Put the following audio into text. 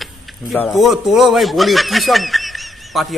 তোরও ভাই বলি কি সব পার্টি।